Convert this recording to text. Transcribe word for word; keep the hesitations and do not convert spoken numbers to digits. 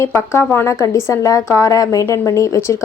பக்காவான கண்டிஷனில் காரை மெயின்டைன் பண்ணி வச்சிருக்காங்க.